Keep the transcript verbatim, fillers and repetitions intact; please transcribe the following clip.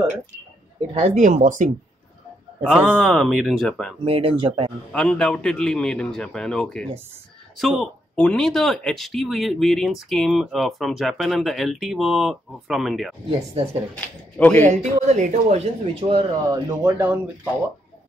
It has the embossing. It says Ah, made in Japan. Made in Japan. Undoubtedly made in Japan. Okay. Yes. So only the H T variants came uh, from Japan and the L T were from India. Yes, that's correct. Okay. The L T were the later versions which were uh, lower down with power.